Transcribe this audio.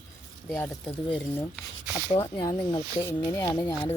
ഇത് അടുത്തത് വരുന്നു. അപ്പോൾ ഞാൻ നിങ്ങൾക്ക് എങ്ങനെയാണ് ഞാനിത്.